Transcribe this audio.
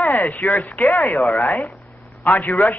Yes, you're scary, all right. Aren't you Russian?